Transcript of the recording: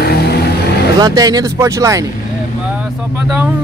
As lanterninhas do Sportline. É, só pra dar um.